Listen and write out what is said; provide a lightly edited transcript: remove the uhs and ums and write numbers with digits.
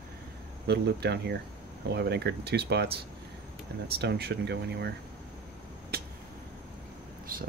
Little loop down here. We'll have it anchored in two spots, and that stone shouldn't go anywhere. So.